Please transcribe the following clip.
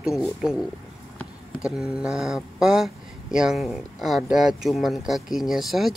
Tunggu, tunggu. Kenapa yang ada cuman kakinya saja?